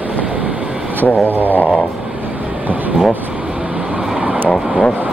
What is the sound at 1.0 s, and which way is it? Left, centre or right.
Speech, left.